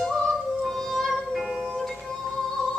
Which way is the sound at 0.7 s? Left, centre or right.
Centre.